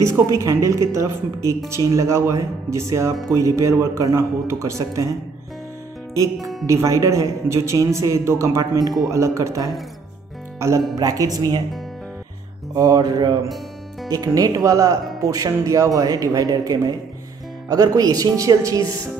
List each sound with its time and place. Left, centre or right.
0.0 s speech: right
6.1 s speech: right
11.0 s speech: right
12.7 s speech: right